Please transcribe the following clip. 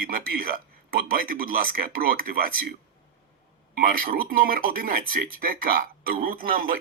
Пільга. Подбайте, будь ласка, про активацію. Маршрут номер 11 ТК. Route number.